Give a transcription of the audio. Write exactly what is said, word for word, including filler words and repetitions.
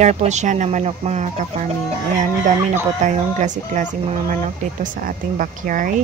Po siya na manok mga ka-farming. Ayan, dami na po tayong klase-klaseng mga manok dito sa ating backyard.